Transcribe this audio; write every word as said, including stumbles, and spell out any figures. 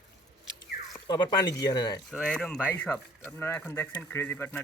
আবার পানি দিয়ে আনে নাই। তো এরকম ভাই সব আপনারা এখন দেখছেন ক্রেজি পার্টনার।